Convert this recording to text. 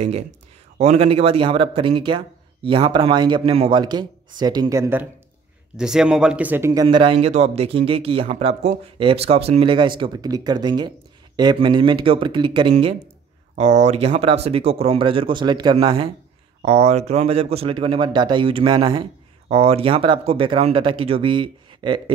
देंगे। ऑन करने के बाद यहाँ पर आप करेंगे क्या, यहाँ पर हम आएंगे अपने मोबाइल के सेटिंग के अंदर। जैसे हम मोबाइल के सेटिंग के अंदर आएंगे तो आप देखेंगे कि यहाँ पर आपको ऐप्स का ऑप्शन मिलेगा, इसके ऊपर क्लिक कर देंगे। ऐप मैनेजमेंट के ऊपर क्लिक करेंगे और यहाँ पर आप सभी को क्रोम ब्राउज़र को सेलेक्ट करना है और क्रोम ब्राउज़र को सेलेक्ट करने के बाद डाटा यूज में आना है और यहाँ पर आपको बैकग्राउंड डाटा की जो भी।